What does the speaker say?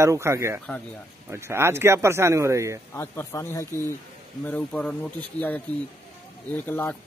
खा गया। खा गया। अच्छा, आज क्या परेशानी हो रही है? आज परेशानी है कि मेरे ऊपर नोटिस किया गया कि 1 लाख।